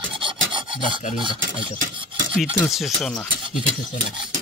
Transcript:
Brass carving का item. पीतल से सोना। पीतल से सोना।